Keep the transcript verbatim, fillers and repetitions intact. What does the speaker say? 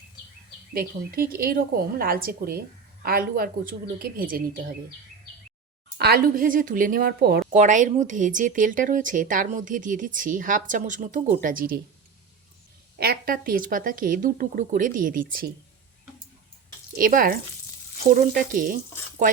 দেখুন, ঠিক এই রকম লালচে করে আলু আর কচুগুলোকে ভেজে নিতে হবে। আলু ভেজে তুলে নেওয়ার পর কড়াইয়ের মধ্যে যে তেলটা রয়েছে তার মধ্যে দিয়ে দিচ্ছি হাফ চামচ মতো গোটা জিরে, একটা তেজপাতাকে দু টুকরো করে দিয়ে দিচ্ছি। এবার ফোড়নটাকে কয়েক